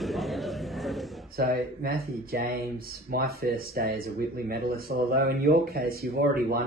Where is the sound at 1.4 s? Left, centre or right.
Right.